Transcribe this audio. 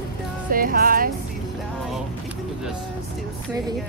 Say hi. Oh, who's this? Maybe.